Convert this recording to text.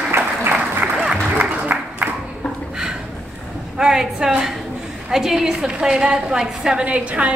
All right, so I did used to play that like 7, 8 times.